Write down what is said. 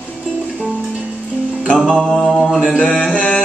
Come on and dance.